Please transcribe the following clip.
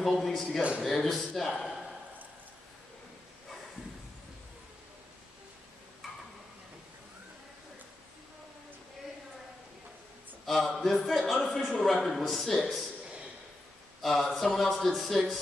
Holding these together. They are just stacked. The unofficial record was 6. Someone else did 6.